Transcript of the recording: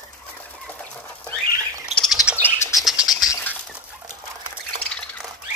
(no speech)